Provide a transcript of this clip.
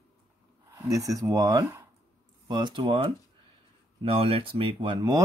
This is one, first one. Now let's make one more.